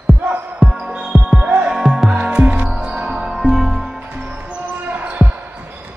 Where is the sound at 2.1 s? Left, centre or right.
Right.